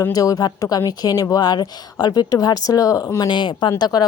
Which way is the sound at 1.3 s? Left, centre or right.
Left.